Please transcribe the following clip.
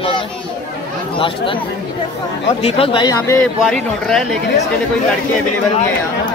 Last तक। और दीपक भाई यहाँ पे बुआरी ढूंढ रहा है, लेकिन इसके लिए कोई लड़की अवेलेबल नहीं है यहाँ।